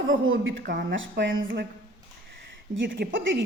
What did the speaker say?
Обідка наш пензлик. Дітки, подивіться.